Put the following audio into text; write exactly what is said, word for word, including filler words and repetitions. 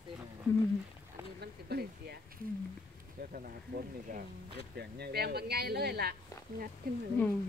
อืม อันนี้มันสิบ่ได้เสีย แต่ขนาดฝนนี่ก็เฮ็ดแปลงใหญ่ แปลงบางใหญ่เลยล่ะ งัดขึ้นมา อืม